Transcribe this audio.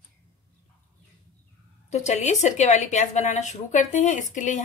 तो चलिए सिरके वाली प्याज बनाना शुरू करते हैं। इसके लिए।